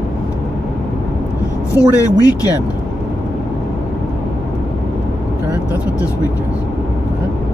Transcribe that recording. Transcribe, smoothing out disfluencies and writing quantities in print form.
4-day weekend. Okay, that's what this week is. Okay?